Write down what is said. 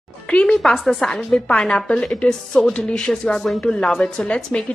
Creamy pasta salad with pineapple. It is so delicious. You are going to love it. So let's make it.